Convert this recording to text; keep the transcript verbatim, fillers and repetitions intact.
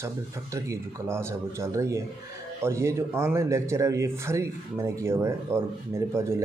Sub inspector की जो class है वो चल रही है और ये जो ऑनलाइन लेक्चर है ये फ्री मैंने किया हुआ है और मेरे पास जो।